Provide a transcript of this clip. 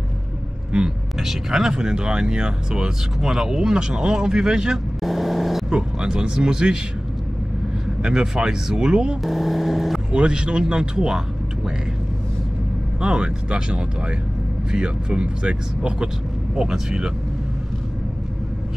Es steht keiner von den dreien hier. So, jetzt gucken wir da oben, da stehen auch noch irgendwie welche. Jo, ansonsten muss ich, entweder fahre ich solo oder die stehen unten am Tor. Tor. Ah, Moment, da stehen auch 3, 4, 5, 6. Oh Gott, auch ganz viele.